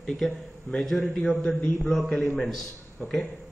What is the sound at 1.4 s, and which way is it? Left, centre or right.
Speech, left.